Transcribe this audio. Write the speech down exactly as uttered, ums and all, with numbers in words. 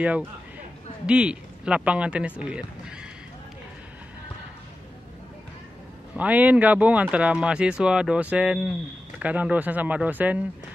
Riau di lapangan tenis U I R. Main gabung antara mahasiswa, dosen, kadang dosen sama dosen.